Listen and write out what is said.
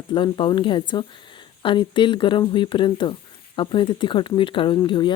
लावून पाहून घ्यायचं आणि तेल गरम होईपर्यंत आपण इथे तिखट मीठ काढून घेऊया.